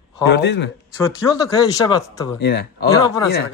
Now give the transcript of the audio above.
Ko'rdingizmi? Cho'tki yo'lda ishlab yotibdi bu. Yine. Yine obunachilar.